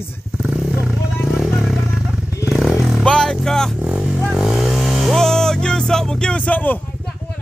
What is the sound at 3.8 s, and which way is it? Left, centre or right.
Vehicle, centre.